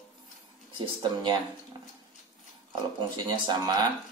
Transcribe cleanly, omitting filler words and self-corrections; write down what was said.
sistemnya. Kalau fungsinya sama.